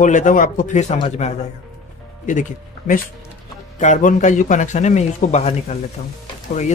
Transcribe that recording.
खोल लेता हूँ, आपको फिर समझ में आ जाएगा। ये देखिए, मैं कार्बन का जो कनेक्शन है मैं इसको बाहर निकाल लेता हूँ। और ये।